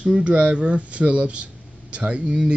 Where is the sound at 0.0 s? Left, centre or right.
Right.